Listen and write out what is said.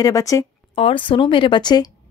मेरे बच्चे, और सुनो मेरे बच्चे।